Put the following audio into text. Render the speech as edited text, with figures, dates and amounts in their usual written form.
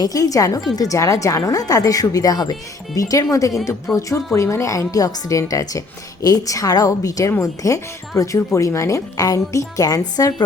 অনেকেই জানো, কিন্তু যারা জানো না তাদের সুবিধা হবে। বিটের মধ্যে কিন্তু প্রচুর পরিমাণে অ্যান্টিঅক্সিডেন্ট আছে। এছাড়াও বিটের মধ্যে প্রচুর পরিমাণে অ্যান্টি ক্যান্সার।